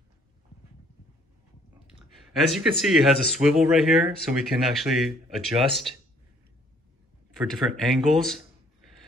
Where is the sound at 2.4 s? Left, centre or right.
Centre.